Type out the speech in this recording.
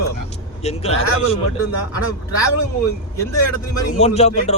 எங்க டிராவல் மட்டும்தான். ஆனா டிராவலும் எந்த இடத்துலயும் மாதிரி ரிமோட் ஜாப் பண்ற.